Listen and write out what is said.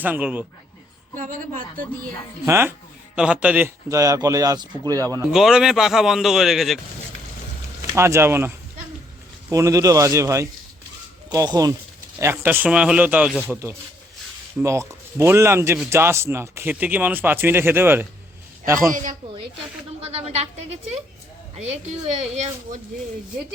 স্নান করবো। বাবাকে ভাতটা দিয়ে আয়। হ্যাঁ, তা ভাতটা দে, যাই। আর কলেজ আজ পুকুরে যাবো না, গরমে পাখা বন্ধ করে রেখেছে, আর যাবো না। 1:45 বাজে ভাই, কখন একটার সময় হলেও তাও যা হতো। বললাম যে যাস না, খেতে কি মানুষ 5 মিনিটে খেতে পারে এখন? এই দেখো, এটা প্রথম কথা আমি ডাকতে গেছি, আর এ কি যেটি।